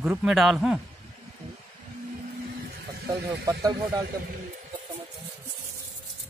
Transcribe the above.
Group में डालहूँ। पत्तल घो डाल तब समझ।